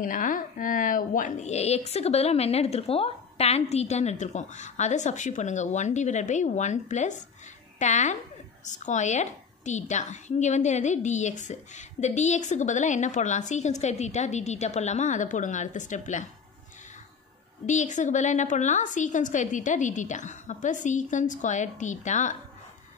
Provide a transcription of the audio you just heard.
One எக்ஸுக்கு பதிலாக நம்ம என்ன எடுத்திருக்கோம்? டேன் தீட்டான்னு எடுத்திருக்கோம். அதை சப்ஸ்டியூட் பண்ணுங்கள். 1 divided by 1 plus tan square theta. இங்கே வந்து என்னது? டிஎக்ஸ். இந்த டிஎக்ஸுக்கு பதிலாக என்ன போடலாம்? Secant square theta d theta போடலாமா? அதை போடுங்க. அடுத்த ஸ்டெப்பில் டிஎக்ஸுக்கு பதிலாக என்ன பண்ணலாம்? Secant square theta d theta. அப்போ சீக்கன் ஸ்கொயர் தீட்டா.